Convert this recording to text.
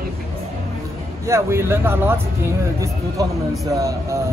Yeah, we learned a lot in these two tournaments.